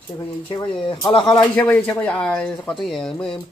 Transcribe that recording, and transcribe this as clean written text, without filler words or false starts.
1000块钱，1000块钱，好了好了，1000块钱，1000块钱，哎，花真言没。